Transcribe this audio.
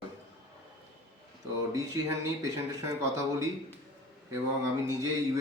তো ডিসিশন নিই, পেশেন্টের সঙ্গে কথা বলি এবং আমি নিজে।